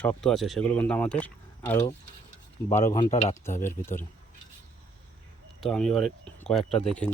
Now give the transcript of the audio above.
শক্ত আছে, সেগুলো কিন্তু আমাদের আরও 12 ঘন্টা রাখতে হবে এর ভিতরে। তো আমি এবারে কয়েকটা দেখে নিই।